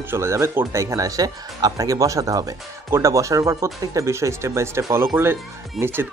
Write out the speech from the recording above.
চলে যাবে। কোডটা এখানে এসে আপনাকে বসাতে হবে। কোডটা বসানোর পর প্রত্যেকটা বিষয় step by step follow করলে নিশ্চিত।